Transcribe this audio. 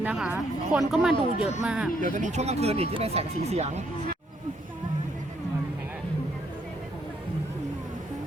นะคะ คนก็มาดูเยอะมาก เดี๋ยวจะมีช่วงกลางคืนอีกที่เป็นแสงสีเสียง